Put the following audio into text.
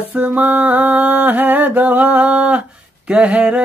आसमां है गवाह कह।